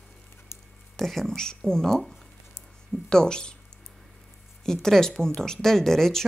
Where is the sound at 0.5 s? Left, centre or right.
Left.